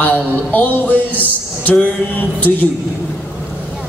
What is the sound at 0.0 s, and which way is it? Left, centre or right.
A man's voice, left.